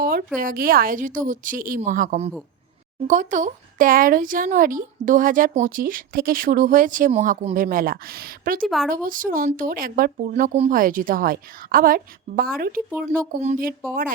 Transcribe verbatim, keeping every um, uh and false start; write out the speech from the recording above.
পর প্রয়াগে আয়োজিত হচ্ছে এই মহাকুম্ভ। গত তেরোই জানুয়ারি দু হাজার পঁচিশ থেকে শুরু হয়েছে মহাকুম্ভের মেলা। প্রতি বারো বছর অন্তর একবার পূর্ণকুম্ভ আয়োজিত হয়। আবার বারোটি পূর্ণ কুম্ভের পর।